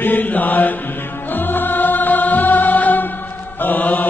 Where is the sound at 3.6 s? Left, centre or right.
Left.